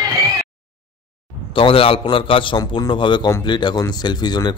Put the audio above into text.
তো আমাদের আলপনার কাজ সম্পূর্ণভাবে কমপ্লিট। এখন সেলফি জোনের।